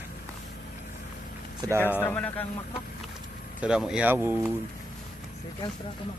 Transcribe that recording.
Sada Seconds naman na kang makmak. Sada mo ihawon. Seconds ra ka.